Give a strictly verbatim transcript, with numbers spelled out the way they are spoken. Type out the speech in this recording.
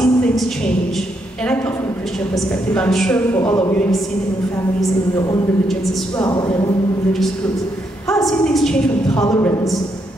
Things change, and I talk from a Christian perspective, I'm sure for all of you, you've seen it in your families and in your own religions as well, in your own religious groups. How I've seen things change from tolerance.